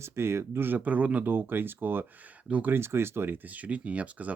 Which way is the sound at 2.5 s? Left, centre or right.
Right.